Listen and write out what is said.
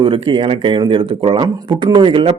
ஏலக்காய் வந்து எடுத்துக்கொள்ளலாம். புற்றுநோய்களில்